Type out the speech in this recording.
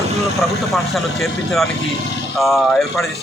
ప్రభుత్వ పాఠశాలలో చేర్పించడానికి ఏర్పాటు చేసిన.